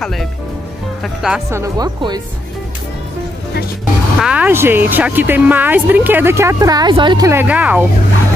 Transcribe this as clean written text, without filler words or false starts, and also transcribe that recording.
Caleb. Tá aqui, tá assando alguma coisa. Ah, gente, aqui tem mais brinquedo aqui atrás. Olha que legal.